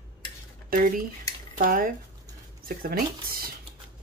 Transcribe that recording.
30, 5, 6, 7, 8.